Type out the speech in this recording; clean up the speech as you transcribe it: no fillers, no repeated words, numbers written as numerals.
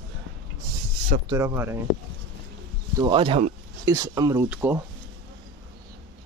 सब तरफ आ रहे हैं। तो आज हम इस अमरूद को।